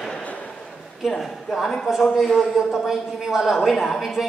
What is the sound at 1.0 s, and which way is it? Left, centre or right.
A man's voice, centre.